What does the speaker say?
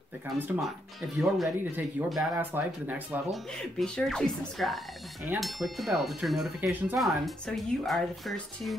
that comes to mind. If you're ready to take your badass life to the next level, be sure to subscribe and click the bell to turn notifications on so you are the first to